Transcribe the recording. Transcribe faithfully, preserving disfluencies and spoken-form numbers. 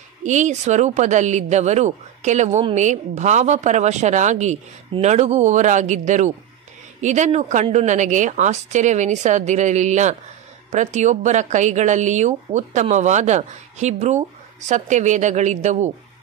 ಈ ಸ್ವರೂಪದಲ್ಲಿದ್ದವರು ಕೆಲವೊಮ್ಮೆ ಭಾವಪರವಶರಾಗಿ ನಡುಗುವವರಾಗಿದ್ದರು. ಇದನ್ನು ಕಂಡು ನನಗೆ ಆಶ್ಚರ್ಯವೆನಿಸದಿರಲಿಲ್ಲ. ಪ್ರತಿಯೊಬ್ಬರ ಕೈಗಳಲ್ಲಿಯೂ ಉತ್ತಮವಾದ ಹಿಬ್ರೂ ಸತ್ಯವೇದಗಳಿದ್ದವು.